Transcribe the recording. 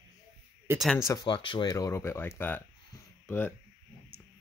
It tends to fluctuate a little bit like that. But